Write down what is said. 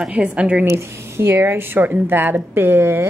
His underneath here, I shortened that a bit.